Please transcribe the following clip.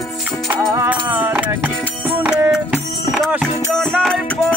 আর এক স্কুলে 10 জনায়।